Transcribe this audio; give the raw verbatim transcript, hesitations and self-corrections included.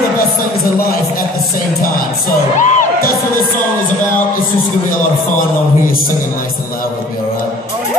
The best things in life at the same time. So that's what this song is about. It's just gonna be a lot of fun. I want to hear you singing nice and loud with me, all right?